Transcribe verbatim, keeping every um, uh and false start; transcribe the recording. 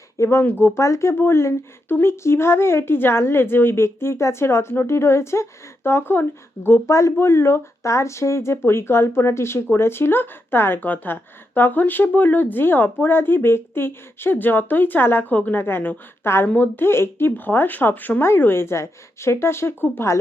এবং গোপালকে বললেন, তুমি কিভাবে এটি জানলে যে ওই ব্যক্তির কাছে রত্নটি রয়েছে? তখন গোপাল বলল তার সেই যে পরিকল্পনাটি সে করেছিল তার কথা। তখন সে বলল, যে অপরাধী ব্যক্তি সে যতই চালাক হোক না কেন, তার মধ্যে একটি ভয় সবসময় রয়ে যায়, সেটা সে খুব ভালো।